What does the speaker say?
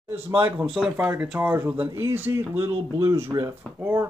This is Michael from Southernfire Guitars with an easy little blues riff, or